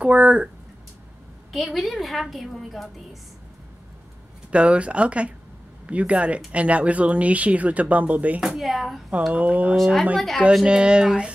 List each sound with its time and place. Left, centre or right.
0.0 s speech: right
1.5 s a woman's voice: centre
4.5 s speech: centre
8.4 s a woman's voice: centre
9.3 s speech: right
10.1 s a woman's voice: centre
10.5 s speech: centre